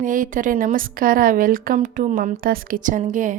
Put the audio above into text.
ಸ್ನೇಹಿತರೆ ನಮಸ್ಕಾರ, welcome to Mamata's ಕಿಚನ್ಗೆ.